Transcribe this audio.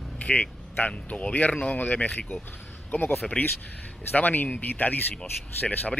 Que tanto Gobierno de México como Cofepris estaban invitadísimos. Se les habría